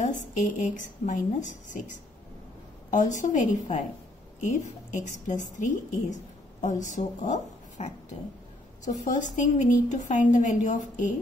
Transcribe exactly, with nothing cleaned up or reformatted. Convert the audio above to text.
Plus ax minus six. Also verify if x plus three is also a factor. So first thing, we need to find the value of a.